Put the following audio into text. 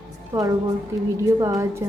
পরবর্তী ভিডিও পাওয়ার জন্য।